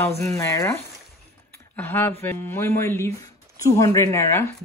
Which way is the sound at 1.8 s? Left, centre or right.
Left.